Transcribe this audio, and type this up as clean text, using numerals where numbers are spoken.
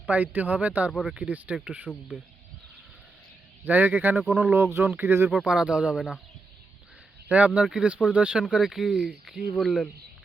পাইতে হবে, তারপরে কিরিচটা একটু শুকবে। যাই হোক, এখানে কোনো লোকজন কিরিচের উপর পাড়া দেওয়া যাবে না। তাই আপনার কিরিচ পরিদর্শন করে কি কি বললেন?